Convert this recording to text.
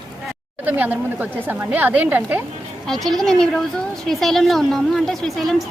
మీ అందరి ముందుకు వచ్చేసామండి. అదేంటంటే యాక్చువల్గా మేము ఈరోజు శ్రీశైలంలో ఉన్నాము. అంటే శ్రీశైలం.